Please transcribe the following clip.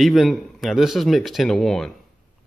Even now, this is mixed 10 to 1.